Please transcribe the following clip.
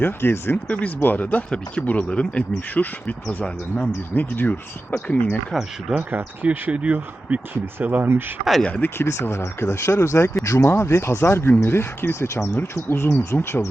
Gezin. Ve biz bu arada tabii ki buraların en meşhur bit pazarlarından birine gidiyoruz. Bakın yine karşıda Kartkirche diyor. Bir kilise varmış. Her yerde kilise var arkadaşlar. Özellikle cuma ve pazar günleri kilise çanları çok uzun uzun çalıyor.